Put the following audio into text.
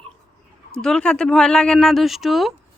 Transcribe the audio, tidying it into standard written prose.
দোল খাতে ভয় লাগে না দুষ্টু?